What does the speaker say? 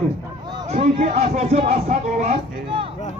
Чунки Афросиёб аз 100 овард.